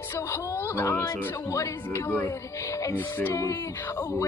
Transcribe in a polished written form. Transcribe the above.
So hold on to what is good and stay away.